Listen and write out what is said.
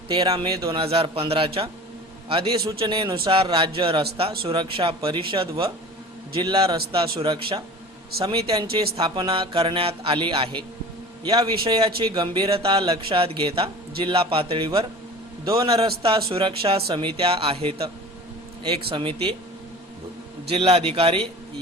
13 मे 2015च्या अधिसूचनेनुसार राज्य रस्ता सुरक्षा परिषद व जिल्हा रस्ता सुरक्षा समित्यांची स्थापना करण्यात आली आहे. या विषयाची गंभीरता लक्षात घेता जिल्हा पातळीवर दोन रस्ता सुरक्षा समित्या आहेत. एक समिती जिल्हाधिकारी.